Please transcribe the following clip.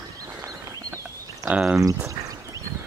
And